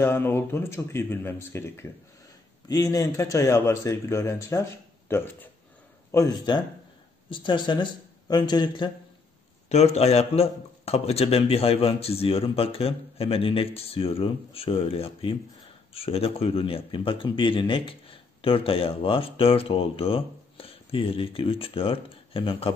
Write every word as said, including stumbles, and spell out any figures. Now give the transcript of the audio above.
Ayağın olduğunu çok iyi bilmemiz gerekiyor. İneğin kaç ayağı var sevgili öğrenciler? dört. O yüzden isterseniz öncelikle dört ayaklı kabaca ben bir hayvan çiziyorum. Bakın hemen inek çiziyorum. Şöyle yapayım. Şöyle kuyruğunu yapayım. Bakın bir inek dört ayağı var. dört oldu. bir, iki, üç, dört. Hemen